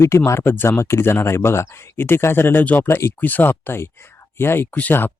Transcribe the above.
मार्फत जमा केली जाणार आहे. बघा, इथे काय झालेलं आहे, जो आपला 21वा हप्ता आहे, या 21व्या हप्ता.